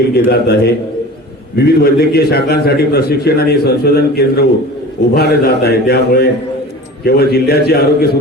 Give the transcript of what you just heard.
केली जात आहे. विविध वैद्यकीय शाखांसाठी प्रशिक्षण आणि संशोधन केंद्र उभारले जात आहे. त्यामुळे केवळ जिल्ह्याचे आरोग्य.